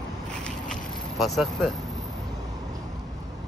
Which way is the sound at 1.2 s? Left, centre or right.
Centre.